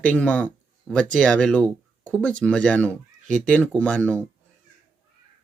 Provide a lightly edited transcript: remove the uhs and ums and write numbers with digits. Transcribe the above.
સ્ટાર્ટિંગમાં વચ્ચે આવેલું ખૂબ જ મજાનું હિતેન કુમારનું.